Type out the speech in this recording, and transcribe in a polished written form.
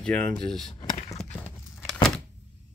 Jones's.